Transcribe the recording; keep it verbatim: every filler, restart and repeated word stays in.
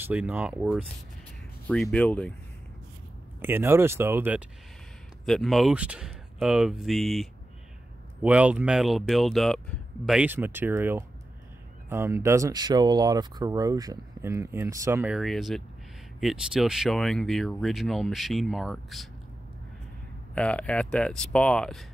Not worth rebuilding. You notice though that that most of the weld metal buildup base material um, doesn't show a lot of corrosion. In in some areas it it's still showing the original machine marks uh, at that spot.